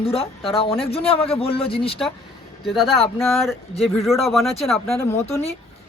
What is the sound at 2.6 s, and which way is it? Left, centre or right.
Speech, centre.